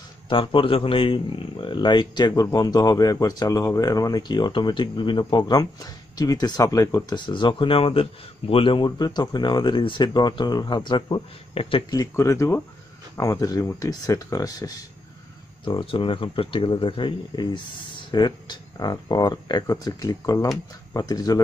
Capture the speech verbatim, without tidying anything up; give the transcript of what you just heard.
তারপর যখন এই লাইটটি একবার বন্ধ হবে একবার চালু হবে, এর মানে কি অটোমেটিক বিভিন্ন প্রোগ্রাম টিভিতে সাপ্লাই করতেছে। যখনই আমাদের ভলিউম উঠবে তখনই আমাদের এই সেট বাটনের হাত রাখবো, একটা ক্লিক করে দিব, আমাদের রিমোটটি সেট করা শেষ। তো চলুন এখন প্র্যাকটিক্যালে দেখাই। এই সেট আর পাওয়ার একত্রে ক্লিক করলাম, বাতিটি জ্বলে।